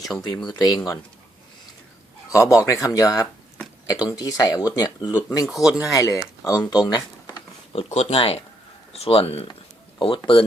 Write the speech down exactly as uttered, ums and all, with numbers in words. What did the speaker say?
ชมฝีมือตัวเองก่อน ขอบอกในคำเดียวครับ ไอ้ตรงที่ใส่อาวุธเนี่ย หลุดแม่งโคตรง่ายเลย เอาตรงๆนะ หลุดโคตรง่าย ส่วนอาวุธปืน